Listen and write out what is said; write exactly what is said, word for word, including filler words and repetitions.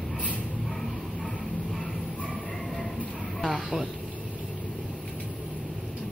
Takot.